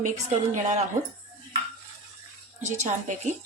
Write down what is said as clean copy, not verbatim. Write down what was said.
Mix करून घेणार आहोत अशी छानपैकी.